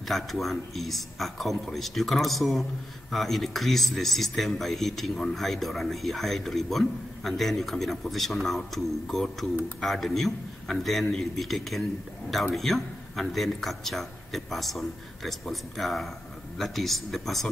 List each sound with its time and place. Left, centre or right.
0.1 s speech: centre